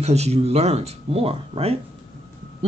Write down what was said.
Because you learned more, right?